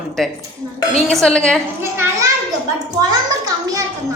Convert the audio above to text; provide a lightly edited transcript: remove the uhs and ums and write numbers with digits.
நீங்கள் சொல்லுங்கள். நல்லா இருக்கு, பட் குழம்பு கம்மியா இருக்கு.